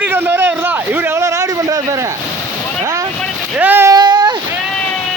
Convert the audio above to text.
கூட்டிட்டு வந்தவரே இவர் தான். இவர் எவ்வளோ ராடி பண்றாரு பாருங்க. ஆ? ஏ.